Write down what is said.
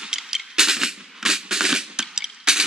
(no speech)